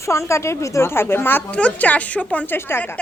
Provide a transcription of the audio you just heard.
Front কাটের ভিতরে থাকবে মাত্র 450 টাকা।